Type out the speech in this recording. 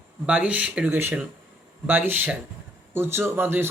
Bagish education, Bagish sir উচ্চ মাধ্যমিক।